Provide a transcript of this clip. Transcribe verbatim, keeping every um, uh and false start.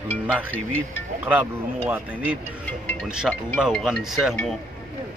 للناخبين وقراب للمواطنين، وان شاء الله وغنساهموا.